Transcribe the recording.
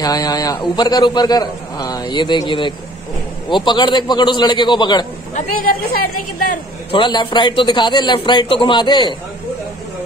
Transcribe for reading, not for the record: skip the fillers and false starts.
यहाँ यहाँ यहाँ ऊपर कर, ऊपर कर। हाँ ये देख, ये देख, वो पकड़, देख पकड़, उस लड़के को पकड़। अबे इधर के साइड देख, इधर। थोड़ा लेफ्ट राइट तो दिखा दे, लेफ्ट राइट तो घुमा दे।